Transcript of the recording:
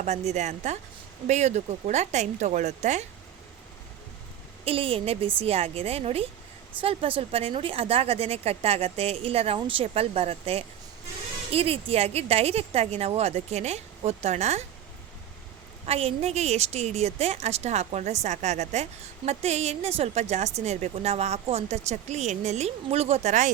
ಬಂದಿದೆ ಅಂತ. ಬೇಯೋದಕ್ಕೂ ಕೂಡ ಟೈಮ್ ತೊಗೊಳುತ್ತೆ. ಇಲ್ಲಿ ಎಣ್ಣೆ ಬಿಸಿ ಆಗಿದೆ ನೋಡಿ. ಸ್ವಲ್ಪ ಸ್ವಲ್ಪನೇ ನೋಡಿ, ಅದಾಗದೇನೆ ಕಟ್ಟಾಗತ್ತೆ, ಇಲ್ಲ ರೌಂಡ್ ಶೇಪಲ್ಲಿ ಬರುತ್ತೆ. ಈ ರೀತಿಯಾಗಿ ಡೈರೆಕ್ಟಾಗಿ ನಾವು ಅದಕ್ಕೇ ಒತ್ತೋಣ. ಆ ಎಣ್ಣೆಗೆ ಎಷ್ಟು ಹಿಡಿಯುತ್ತೆ ಅಷ್ಟು ಹಾಕ್ಕೊಂಡ್ರೆ ಸಾಕಾಗತ್ತೆ. ಮತ್ತು ಎಣ್ಣೆ ಸ್ವಲ್ಪ ಜಾಸ್ತಿನೇ ಇರಬೇಕು. ನಾವು ಹಾಕುವಂಥ ಚಕ್ಲಿ ಎಣ್ಣೆಯಲ್ಲಿ ಮುಳುಗೋ ಥರ.